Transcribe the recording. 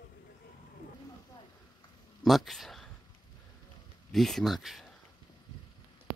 Max. Di si, Max?